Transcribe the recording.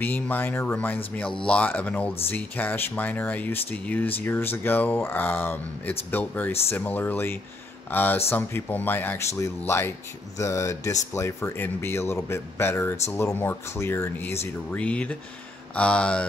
NBMiner reminds me a lot of an old Zcash miner I used to use years ago. It's built very similarly. Some people might actually like the display for NB a little bit better. It's a little more clear and easy to read.